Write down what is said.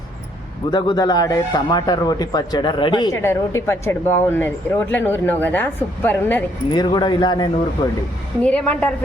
గుదగుదలాడే టమాటా రోటి పచ్చడి రెడీ. పచ్చడి, రోటి పచ్చడి బాగున్నది. రోట్ల నూరినావు కదా, సూపర్ ఉన్నది. మీరు కూడా ఇలానే నూరుకోండి. మీరేమంటారు?